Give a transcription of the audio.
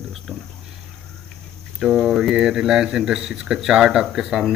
दोस्तों। तो ये रिलायंस इंडस्ट्रीज़ का चार्ट आपके सामने।